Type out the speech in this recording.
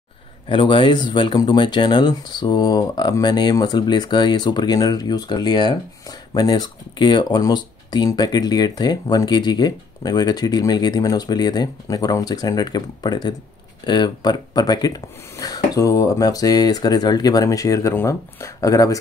Hello guys, welcome to my channel. So अब मैंने muscle Blaze का ये super gainer use कर लिया है। मैंने इसके ऑलमोस्ट 3 पैकेट लिए थे 1 kg के। मेरे को एक अच्छी डील मिल गई थी, मैंने उसमें लिए थे। मेरे को अराउंड 600 के पड़े थे पर पैकेट। सो अब मैं आपसे इसका रिजल्ट के बारे में शेयर करूंगा। अगर आप